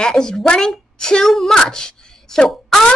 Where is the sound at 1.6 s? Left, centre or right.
Centre.